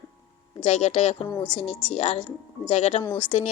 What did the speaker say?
জায়গাটা এখন মুছে নিচ্ছি। আর জায়গাটা মুছতে নিয়ে।